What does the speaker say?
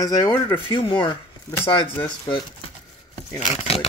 As I ordered a few more besides this, but you know, it's like